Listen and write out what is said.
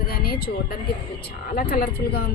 కానీ చూడడానికి చాలా కలర్ఫుల్గా ఉంది.